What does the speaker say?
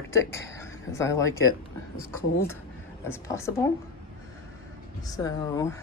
Arctic, because I like it as cold as possible. So.